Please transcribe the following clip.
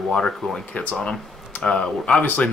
Watercooling kits on them. We're obviously